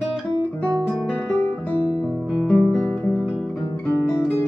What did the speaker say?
(no speech)